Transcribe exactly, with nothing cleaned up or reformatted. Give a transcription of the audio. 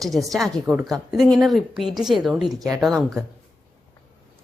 Just ആക്കി കൊടുക്കാം. ഇതിങ്ങനെ റിപ്പീറ്റ് ചെയ്തുകൊണ്ടിരിക്കുക കേട്ടോ നമുക്ക്.